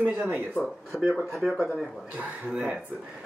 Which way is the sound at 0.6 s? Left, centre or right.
Centre.